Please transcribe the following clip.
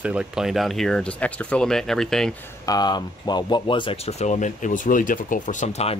They like playing down here and just extra filament and everything. Well, what was extra filament? It was really difficult for some time.